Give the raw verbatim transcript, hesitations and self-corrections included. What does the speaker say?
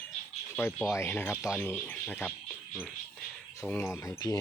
ปล่อยๆนะครับ ตอนนี้นะครับอืม ส่งมอบให้พี่